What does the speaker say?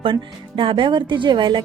पण ढाब्यावरती जेवायला.